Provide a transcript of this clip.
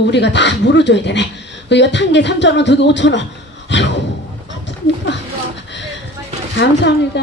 우리가 다 물어줘야 되네. 그 한 개 3,000원, 두 개 5,000원. 아이고, 감사합니다. 감사합니다.